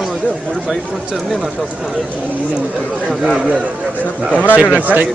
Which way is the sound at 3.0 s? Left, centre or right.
Centre.